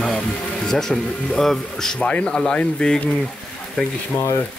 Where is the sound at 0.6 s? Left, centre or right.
Centre.